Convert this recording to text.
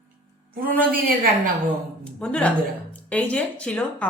পুরোনো দিনের রান্না বন্ধুরা, এই যে ছিল।